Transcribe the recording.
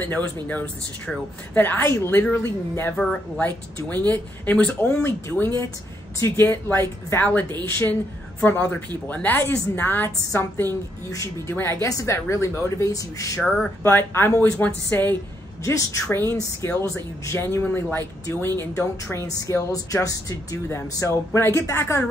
That knows me knows this is true, that I literally never liked doing it and was only doing it to get like validation from other people. And that is not something you should be doing. I guess if that really motivates you, sure. But I'm always one to say, just train skills that you genuinely like doing and don't train skills just to do them. So when I get back on